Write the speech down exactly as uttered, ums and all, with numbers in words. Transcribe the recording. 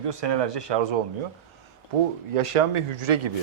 Gidiyor, senelerce şarj olmuyor. Bu yaşayan bir hücre gibi.